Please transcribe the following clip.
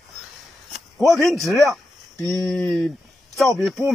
果品质量比早比不。